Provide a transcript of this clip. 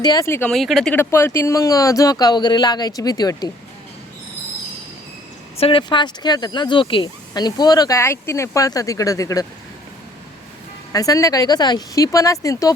असली का मग इकडं तिकडं पळतीन, मग झोका वगैरे लागायची भीती वाटते. सगळे फास्ट खेळतात ना झोके, आणि पोरं काय ऐकती नाही, पळतात इकडं तिकडं. आणि संध्याकाळी कसं ही पण असते आणि तो.